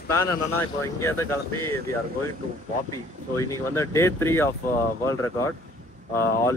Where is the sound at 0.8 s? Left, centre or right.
Centre.